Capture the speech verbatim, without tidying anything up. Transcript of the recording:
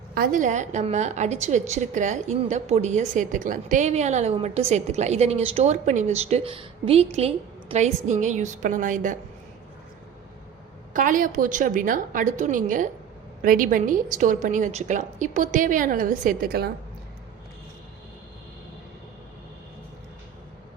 அதில் நம்ம அடித்து வச்சுருக்கிற இந்த பொடியை சேர்த்துக்கலாம். தேவையான அளவு மட்டும் சேர்த்துக்கலாம். இதை நீங்கள் ஸ்டோர் பண்ணி வச்சுட்டு வீக்லி த்ரைஸ் நீங்கள் யூஸ் பண்ணலாம். இதை காலியாக போச்சு அப்படின்னா அடுத்தும் நீங்கள் ரெடி பண்ணி ஸ்டோர் பண்ணி வச்சுக்கலாம். இப்போது தேவையான அளவு சேர்த்துக்கலாம்.